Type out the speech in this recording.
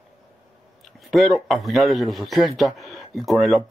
Pero a finales de los 80 y con el